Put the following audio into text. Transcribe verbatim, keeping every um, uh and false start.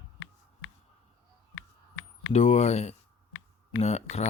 ด้วย นะครับ